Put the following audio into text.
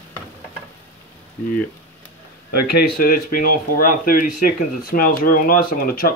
Yeah. Okay, so that's been on for around 30 seconds. It smells real nice. I'm going to chuck